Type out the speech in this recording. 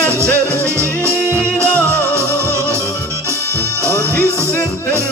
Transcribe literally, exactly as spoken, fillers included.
Termina, aquí se termina.